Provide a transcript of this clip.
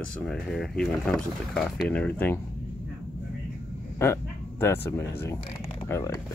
This one right here even comes with the coffee and everything. That's amazing. I like that.